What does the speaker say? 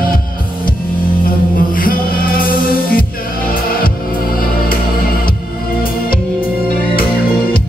At mahal kita.